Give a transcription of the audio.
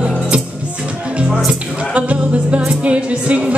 My love is blind, can't you see?